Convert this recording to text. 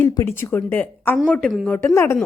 പിടിച്ചുകൊണ്ട് അങ്ങോട്ടും ഇങ്ങോട്ടും നടന്നു.